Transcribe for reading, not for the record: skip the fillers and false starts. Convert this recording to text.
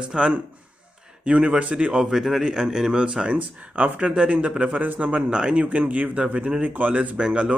Rajasthan University of Veterinary and Animal Science. After that, in the preference number 9, you can give the Veterinary College Bangalore.